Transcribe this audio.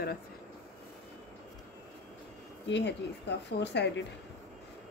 तरह से। ये है जी इसका फोर साइडेड।